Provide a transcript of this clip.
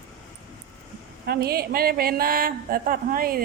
ข้างนี้ไม่ได้เป็นนะ แต่ตัดให้